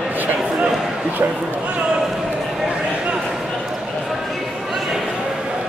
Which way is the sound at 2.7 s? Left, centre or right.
Right.